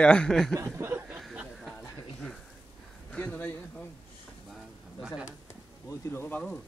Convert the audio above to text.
À? Tiên ở đây không? Ôi, chưa được bác ơi.